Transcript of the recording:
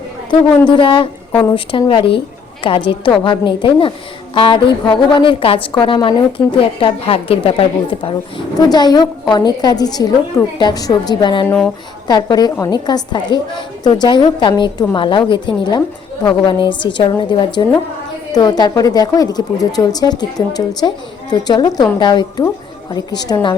তো বন্ধুরা, অনুষ্ঠান বাড়ি কাজের তো অভাব নেই, তাই না? আর এই ভগবানের কাজ করা মানেও কিন্তু একটা ভাগ্যের ব্যাপার বলতে পারো। তো যাই হোক, অনেক কাজই ছিল, টুকটাক সবজি বানানো, তারপরে অনেক কাজ থাকে। তো যাই হোক, আমি একটু মালাও গেঁথে নিলাম ভগবানের শ্রীচরণে দেওয়ার জন্য। তো তারপরে দেখো এদিকে পুজো চলছে আর কীর্তন চলছে। তো চলো তোমরাও একটু হরে কৃষ্ণ নাম।